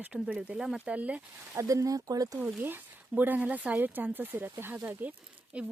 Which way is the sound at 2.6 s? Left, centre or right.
Right.